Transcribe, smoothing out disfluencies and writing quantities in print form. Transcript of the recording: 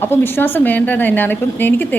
അപ്പം വിശ്വാസം വേണ്ടത് എന്നാണ്. ഇപ്പം എനിക്ക്.